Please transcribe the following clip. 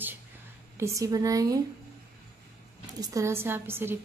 DC बनाएंगे। इस तरह से आप इसे।